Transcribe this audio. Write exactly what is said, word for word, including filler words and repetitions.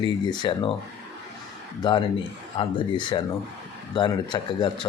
తెలియజేశాను, దానిని అందజేశాను, దానిని చక్కగా.